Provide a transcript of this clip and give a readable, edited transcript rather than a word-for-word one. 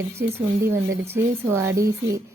சுண்டி வந்துடுச்சு. ஸோ அடி.